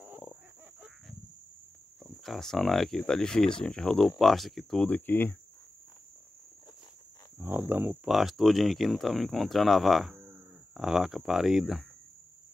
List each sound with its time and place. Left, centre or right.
2.0 s speech: centre
4.8 s speech: left
7.3 s cricket: right
8.0 s speech: centre
10.1 s livestock: right
10.7 s speech: centre